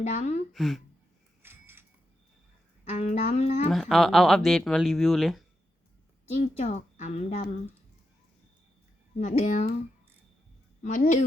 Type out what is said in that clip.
ดำอ่างดำนะครับ มาเอาอัปเดตมารีวิวเลย จิ้งจอกอ่ำดำมาเดียวมาดู